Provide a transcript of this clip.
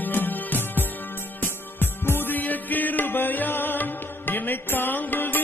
புதிய கிருபையால் என்னை தாங்குகிற.